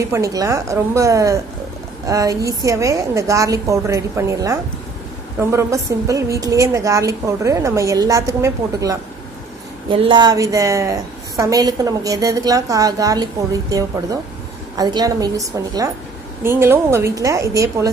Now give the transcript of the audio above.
பண்ணிக்கலாம். ரொம்ப ஈஸியாகவே இந்த garlic powder ready பண்ணிடலாம். ரொம்ப ரொம்ப சிம்பிள். வீட்லேயே இந்த கார்லிக் பவுட்ரு நம்ம எல்லாத்துக்குமே போட்டுக்கலாம். எல்லா வித சமையலுக்கும் நமக்கு எது எதுக்கெலாம் கார்லிக் பவுடர் தேவைப்படுதோ அதுக்கெலாம் நம்ம யூஸ் பண்ணிக்கலாம். நீங்களும் உங்கள் வீட்டில் இதே போல்.